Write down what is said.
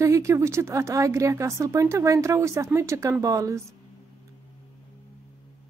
تُہۍ ہیٚکِو وٕچھِتھ، اَتھ آیہِ گرٛٮ۪کھ اَصٕل پٲٹھۍ تہٕ وۄنۍ ترٛاوو أسۍ اَتھ منٛز چِکَن بالٕز۔